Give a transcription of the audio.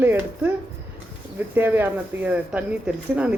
எடுத்து தேவையான தண்ணி தெளித்து நான்.